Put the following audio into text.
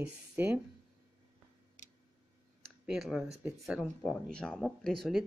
Queste, per spezzare un po', diciamo, ho preso le